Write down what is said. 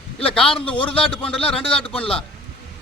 இல்லை காரணம் ஒரு தாட்டு பண்ணலாம், ரெண்டு தாட்டு பண்ணலாம்.